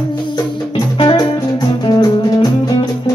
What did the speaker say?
(no speech)